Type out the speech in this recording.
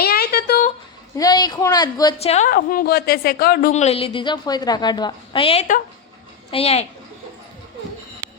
અહીંયા આય તો તું. જો એ ખૂણા જ ગોત છે હો. હું ગોતે છે કહો, ડુંગળી લીધી જો ફોતરા કાઢવા. અહીંયા આય તો, અહીંયા આય.